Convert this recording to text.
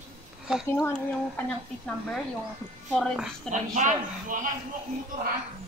So, kinuha niya yung kanyang plate number, yung for registration.